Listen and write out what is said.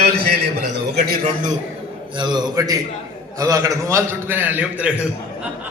ఎవరు చేయలేపలేదు. 1 2 1 అగో అక్కడ రుమాలు చుట్టుకుని ఆయన లేపుతలేడు.